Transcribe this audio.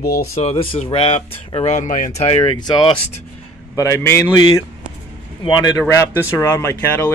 So this is wrapped around my entire exhaust, but I mainly wanted to wrap this around my